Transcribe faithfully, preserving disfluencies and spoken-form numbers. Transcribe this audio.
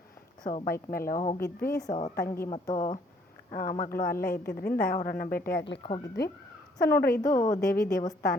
So bike ಮೇಲೆ ಹೋಗಿದ್ವಿ. So ತಂಗಿ ಮತ್ತು ಮಗಳು ಅಲ್ಲೇ ಇದ್ದಿದ್ದರಿಂದ ಅವರನ್ನು ಭೇಟಿ ಆಗ್ಲಿಕ್ಕೆ ಹೋಗಿದ್ವಿ. ಸೊ ನೋಡಿರಿ, ಇದು ದೇವಿ ದೇವಸ್ಥಾನ.